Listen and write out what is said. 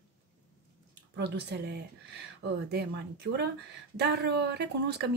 produsele de manicură, dar recunosc că